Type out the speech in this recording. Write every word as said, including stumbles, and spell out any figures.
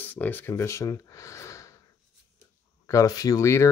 Nice condition. Got a few liters.